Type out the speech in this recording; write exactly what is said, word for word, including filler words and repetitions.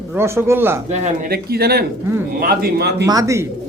রসগোল্লা। দেখেন, এটা কি জানেন? মাদি, মাদি। মাদি।